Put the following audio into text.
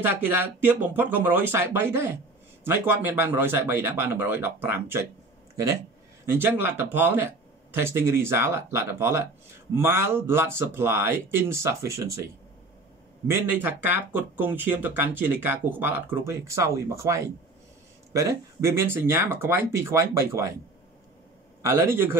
ថាគេថាទាបបំផុតក៏143ដែរ ហើយគាត់មានបាន143ដែរ បាន115ចុច ឃើញទេ? អញ្ចឹងលទ្ធផលនេះ testing result លទ្ធផល mild blood supply insufficiency មានន័យថាការផ្គត់ផ្គង់ឈាមទៅកាន់ជាលិកាខួរក្បាលអត់គ្រប់ទេ ខ្សោយមួយខ្វែង ឃើញទេ? វាមានសញ្ញាមួយខ្វែង ពីរខ្វែង បីខ្វែង។ ឥឡូវនេះយើងឃើញ។